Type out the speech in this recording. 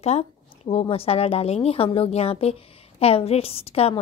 का वो मसाला डालेंगे। हम लोग यहाँ पे एवरेस्ट का।